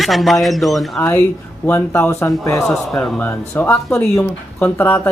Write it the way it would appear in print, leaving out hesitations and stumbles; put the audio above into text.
Ang bayad doon ay 1,000 pesos per month. So actually, yung kontrata